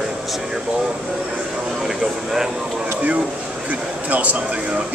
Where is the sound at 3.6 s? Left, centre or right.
Right.